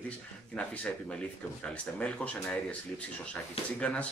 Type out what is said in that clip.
Την αφίσα επιμελήθηκε ο Μιχάλης Θεμέλκος, εναέριες λήψεις ο Σάκης Τσίγκανας.